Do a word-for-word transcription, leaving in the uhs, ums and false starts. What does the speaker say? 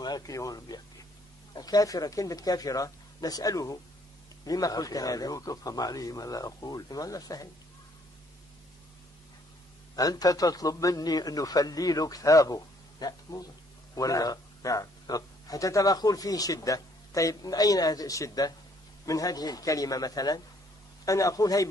هيك هون بيحكي. كافرة، كلمة كافرة نسأله لما قلت هذا؟ أرجوك افهم علي ماذا أقول. والله سهل. أنت تطلب مني أن أفلي له كتابه. لا مو ولا؟ نعم، نعم. حتى تبقى أقول فيه شدة. طيب من أين هذه الشدة؟ من هذه الكلمة مثلا؟ أنا أقول هي.